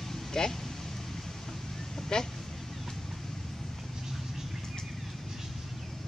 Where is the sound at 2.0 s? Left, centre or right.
Centre.